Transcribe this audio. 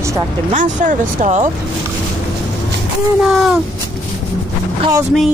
Distracted my service dog. And calls me.